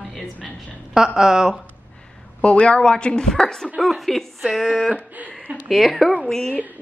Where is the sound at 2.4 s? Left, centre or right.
Left; by 3.7 s centre.